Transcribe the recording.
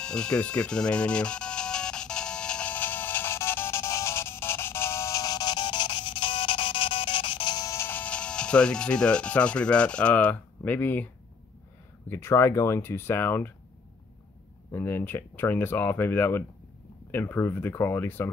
I'm just going to skip to the main menu. So as you can see, the sound's pretty bad. Maybe we could try going to sound and then turning this off. Maybe that would improve the quality somehow.